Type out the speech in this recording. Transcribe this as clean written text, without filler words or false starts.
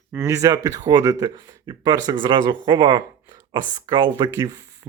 Нельзя підходити. І персик зразу хоба, оскал такий.